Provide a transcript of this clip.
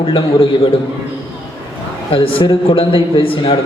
உள்ளம் உருகிவிடும். அது சிறு குழந்தை பேசினாலும்.